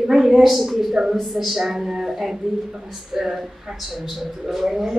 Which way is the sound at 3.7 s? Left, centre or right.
Centre.